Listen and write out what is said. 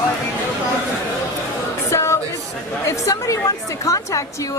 So if somebody wants to contact you